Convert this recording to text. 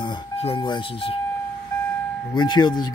Sunglasses. The windshield is